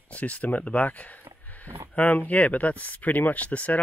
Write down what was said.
system at the back. Yeah, but that's pretty much the setup.